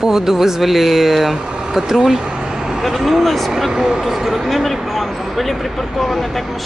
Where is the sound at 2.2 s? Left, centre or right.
Centre.